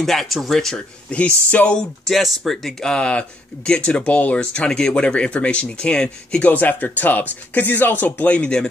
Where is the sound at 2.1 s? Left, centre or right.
Centre.